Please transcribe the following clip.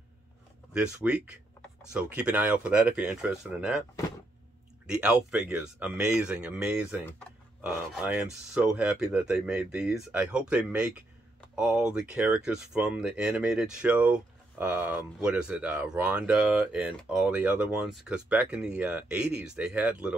this week. So keep an eye out for that if you're interested in that. The elf figures, amazing, amazing. I am so happy that they made these. I hope they make all the characters from the animated show. What is it? Rhonda and all the other ones. Because back in the 80s, they had little